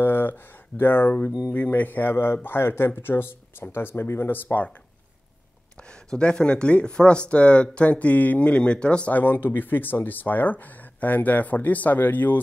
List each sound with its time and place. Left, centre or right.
0.0 s speech: left
6.0 s speech: centre
9.1 s speech: left